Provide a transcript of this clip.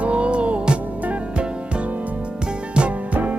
Goes.